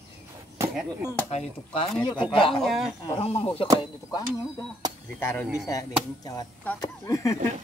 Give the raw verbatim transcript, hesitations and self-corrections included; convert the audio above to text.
Kayak di tukangnya, tukangnya. Orang mah nggak usah kayak di tukangnya udah. Ditaruh bisa diencot.